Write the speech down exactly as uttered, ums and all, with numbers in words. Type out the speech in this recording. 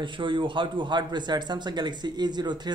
Show you how to hard reset Samsung Galaxy A zero three.